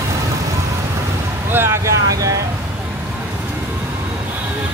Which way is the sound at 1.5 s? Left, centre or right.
Right.